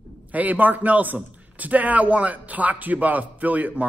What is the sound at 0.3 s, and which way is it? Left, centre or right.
A man's voice, right.